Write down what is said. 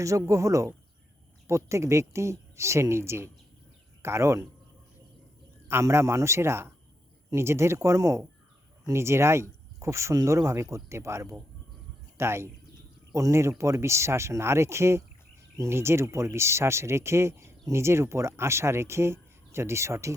যোগ্য হলো প্রত্যেক ব্যক্তি সে নিজে, কারণ আমরা মানুষেরা নিজেদের কর্ম নিজেরাই খুব সুন্দরভাবে করতে পারবো। তাই অন্যের উপর বিশ্বাস না রেখে নিজের উপর বিশ্বাস রেখে, নিজের উপর আশা রেখে যদি সঠিক।